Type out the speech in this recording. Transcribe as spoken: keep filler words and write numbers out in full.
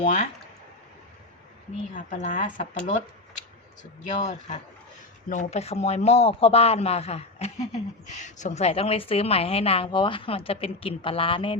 ว นี่ค่ะปลาร้าสับปะรด สุดยอดค่ะ หนูไปขโมยหม้อพ่อบ้านมาค่ะ สงสัยต้องไปซื้อใหม่ให้นางเพราะว่ามันจะเป็นกลิ่นปลาร้าแน่